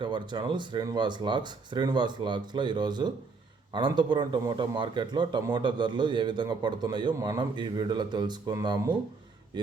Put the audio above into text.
Our channel Srinivas vlogs. Srinivas లాక్స్లో ఈరోజు Anantapuram tomato మార్కెట్లో tomato ధరలు ఏ విధంగా పడుతున్నాయో మనం ఈ వీడియోలో తెలుసుకుందాము.